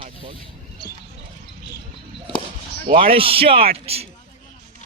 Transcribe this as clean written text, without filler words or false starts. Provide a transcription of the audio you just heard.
What a shot!